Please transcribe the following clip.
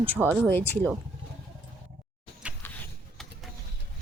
ঝড় হয়েছিল।